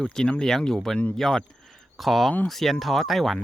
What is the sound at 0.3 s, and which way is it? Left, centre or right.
Speech, centre.